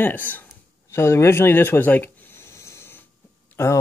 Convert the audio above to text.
This. So originally this was like, oh,